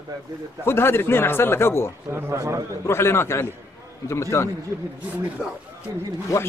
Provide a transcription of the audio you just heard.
خذ هذه الاثنين أحسن لك أقوى. روح لهناك يا علي الجنب الثاني. وحش.